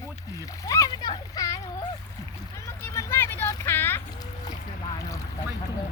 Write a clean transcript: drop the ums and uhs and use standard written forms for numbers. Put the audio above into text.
จีบ เฮ้ยมันโดนขาหนู มันเมื่อกี้มันว่ายไปโดนขา เสียดายเนอะ ไม่สู้